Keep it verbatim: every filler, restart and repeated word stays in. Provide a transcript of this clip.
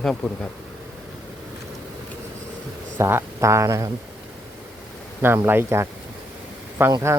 ทางพุ่นครับ สาตานะครับ น้ำไหลจาก ฟังทาง